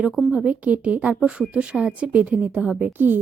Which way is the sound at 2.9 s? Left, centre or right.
Right.